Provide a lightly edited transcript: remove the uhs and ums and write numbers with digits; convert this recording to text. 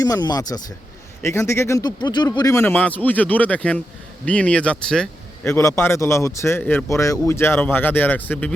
পরিমাণ মাছ আছে এখান থেকে, কিন্তু প্রচুর পরিমাণে মাছ ওই যে দূরে দেখেন নিয়ে নিয়ে যাচ্ছে, এগুলা পারে তোলা হচ্ছে। এরপরে ওই যে আরও ভাগা দেওয়া রাখছে।